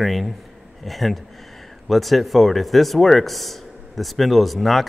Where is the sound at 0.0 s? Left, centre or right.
Centre.